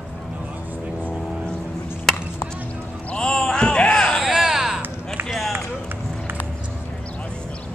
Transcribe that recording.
Oh, out! Yeah! Yeah! Heck yeah!